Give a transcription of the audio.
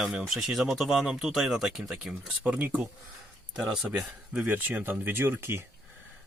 Miałem ją wcześniej zamontowaną tutaj na takim wsporniku. Teraz sobie wywierciłem tam dwie dziurki.